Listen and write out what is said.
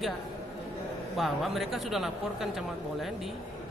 Bahwa mereka sudah laporkan Camat Bolen di